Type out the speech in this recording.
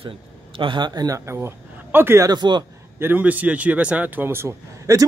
Aha ɛna ɛwɔ. Okay, adɔfoɔ, yɛde mo bɛsi akyi, yɛbɛsan atoa mo so. Eti.